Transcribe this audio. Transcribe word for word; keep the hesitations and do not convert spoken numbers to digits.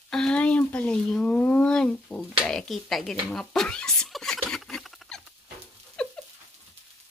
Ay, yan pala yun. Pugay. Kita gid ang mga pores.